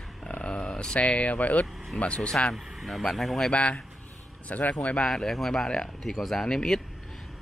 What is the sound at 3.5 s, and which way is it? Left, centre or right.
A man's voice, left.